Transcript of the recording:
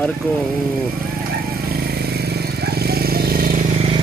Marco.